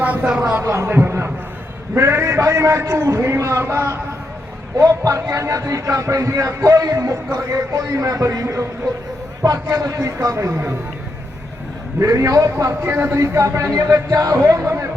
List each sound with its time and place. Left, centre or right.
0.0 s a sound: right
0.3 s a man's voice: centre
0.6 s a man's voice: right
4.8 s speech: right
11.9 s speech: right
12.8 s speech: right
13.1 s speech: right